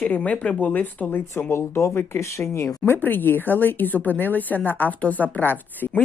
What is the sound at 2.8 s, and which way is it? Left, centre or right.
Speech, left.